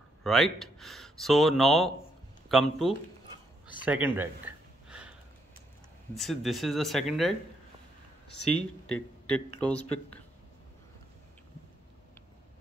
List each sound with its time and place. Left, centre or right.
0.2 s speech: centre
3.8 s a sound: centre
6.1 s speech: centre
8.4 s speech: left
9.6 s speech: centre